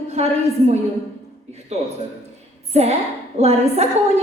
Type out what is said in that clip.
Харизмою. І хто це? Це Лариса Конік.